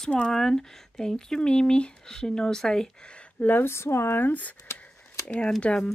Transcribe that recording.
Swan. Thank you, Mimi. She knows I love swans. And